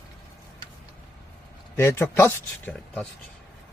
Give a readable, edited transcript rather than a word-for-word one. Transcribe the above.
대충 5척짜리, 5척.